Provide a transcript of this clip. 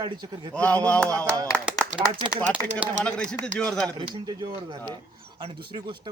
2.5 acre घेतले. म्हणून मग वा वा वा वा आता वा. 5 एकर 5 एकरचे मालक रेशीमच्या जीवावर झाले तुम्ही. रेशीमच्या जीवावर झाले. आणि दुसरी गोष्ट.